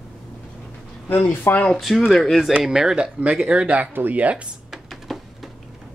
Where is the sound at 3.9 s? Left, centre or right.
Right.